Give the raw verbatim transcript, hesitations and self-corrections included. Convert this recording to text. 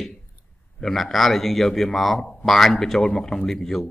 ដំណាក់កាលដែលយើងយកវាមកបាញបញ្ចូលមកក្នុង list view។